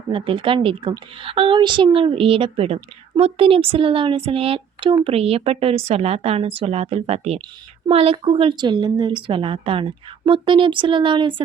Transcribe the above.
സ്വപ്നത്തിൽ കണ്ടിരിക്കും. ആവശ്യങ്ങൾ വീടപ്പെടും. മുത്തുനബി സല്ലല്ലാഹു അലൈഹി വസല്ലം ഏറ്റവും പ്രിയപ്പെട്ട ഒരു സ്വലാത്താണ് സ്വലാത്തുൽ ഫാത്തിഹ. മലക്കുകൾ ചൊല്ലുന്ന ഒരു സ്വലാത്താണ്. മുത്തുനബി സല്ലല്ലാഹു അലൈഹി വസല്ലം.